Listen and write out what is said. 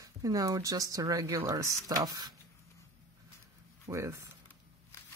You know, just regular stuff with.